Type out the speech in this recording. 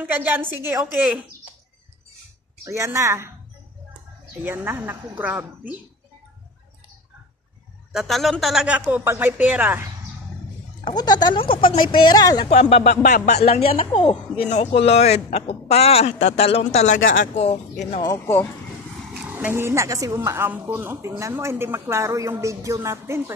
Ka dyan. Sige, okay. Ayan na. Ayan na. Naku, grabe. Tatalon talaga ako pag may pera. Ako tatalon ko pag may pera. Ako, ang baba-baba lang yan ako. Ginoo ko, Lord. Ako pa. Tatalon talaga ako. Ginoo ko. Mahina kasi umaambon. Oh, tingnan mo, hindi maklaro yung video natin.